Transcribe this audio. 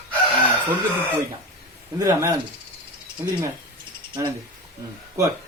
சொர்க்கத்துக்கு போயிட்டான். எந்திரா மேல எந்திரி, எந்திரி மேல மேல எந்திரி. ம், கோட்.